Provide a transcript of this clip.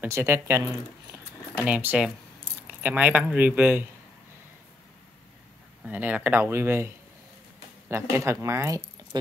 Mình sẽ test cho anh em xem cái máy bắn rive. Đây là cái đầu rive, là cái thân máy.